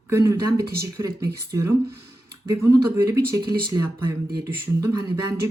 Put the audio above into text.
Gönülden bir teşekkür etmek istiyorum. Ve bunu da böyle bir çekilişle yapayım diye düşündüm. Hani bence